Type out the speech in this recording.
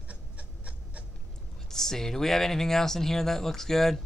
Let's see, do we have anything else in here that looks good?